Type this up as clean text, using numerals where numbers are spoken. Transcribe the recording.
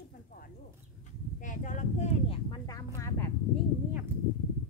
มันก่อนลูก แต่จระเข้เนี่ยมันดำมาแบบนิ่งเงียบ